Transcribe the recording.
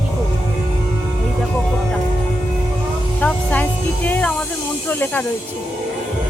এই দেখো ওপরটা, সব সংস্কৃতের আমাদের মন্ত্র লেখা রয়েছে।